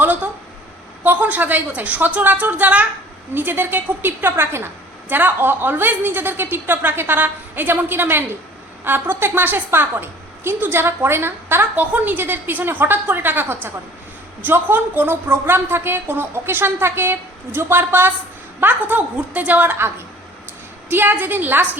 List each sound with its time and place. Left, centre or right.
0.0 s a sound: right
1.0 s a woman's voice: right
20.9 s a woman's voice: right